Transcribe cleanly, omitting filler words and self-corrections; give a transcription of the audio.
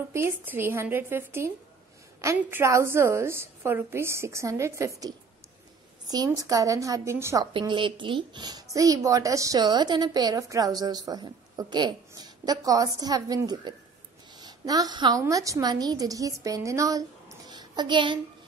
Rupees 315 and trousers for rupees 650. Seems Karan had been shopping lately, so he bought a shirt and a pair of trousers for him. Okay, the cost have been given. Now, how much money did he spend in all? Again,